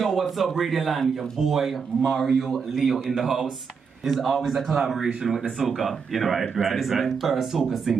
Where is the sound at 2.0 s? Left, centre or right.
Centre.